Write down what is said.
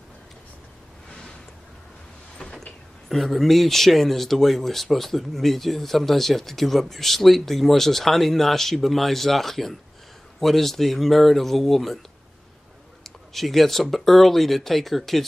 Remember, Miyut Sheina is the way we're supposed to be. Sometimes you have to give up your sleep. The Gemara says, Hani Nashi b'mai zachyan. What is the merit of a woman? She gets up early to take her kids